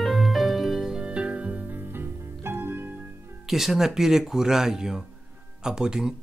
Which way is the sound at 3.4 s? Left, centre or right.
Centre.